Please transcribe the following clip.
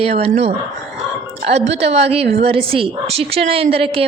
ಅದ್ಭುತವಾಗಿ ವಿವರಿಸಿ, ಶಿಕ್ಷಣ ಎಂದರೆ.